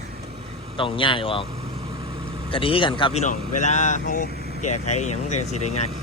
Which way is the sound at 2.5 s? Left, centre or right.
Centre.